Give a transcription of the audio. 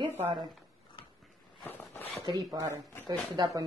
Две пары, три пары. То есть сюда.